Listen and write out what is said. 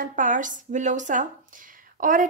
and pars villosa, or it